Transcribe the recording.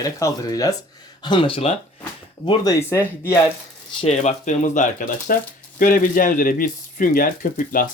Kaldıracağız anlaşılan. Burada ise diğer şeye baktığımızda arkadaşlar, görebileceğiniz üzere bir sünger köpüklü.